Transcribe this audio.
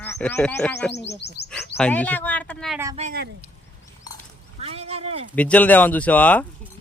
Dialogue ఆయన చెప్పు. ఆయన చూసి డైలాగ్ వాడుతున్నాడు అబ్బాయి గారు, మామయ్య గారు. బిజ్జల దేవాన్ని చూసావా?